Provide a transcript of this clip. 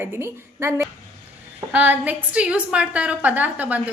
ಇದ್ದೀನಿ. ನಾನು next use ಮಾಡ್ತಾ ಇರೋ ಪದಾರ್ಥ ಬಂದು.